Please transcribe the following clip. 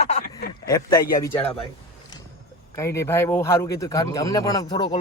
હેપતાઈ ગયા બિચારા ભાઈ. કઈ નહીં ભાઈ, બહુ સારું કીધું, કારણ કે અમને પણ થોડોક.